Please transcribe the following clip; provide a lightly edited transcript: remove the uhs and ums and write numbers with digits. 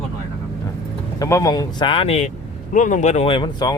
ก็หน่อยนะครับ สมมติมองสานี่รวมทั้งเบิดโอ้ยมัน